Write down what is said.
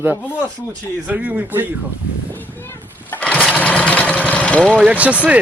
Було случаї, завів і поїхав. О, як часи.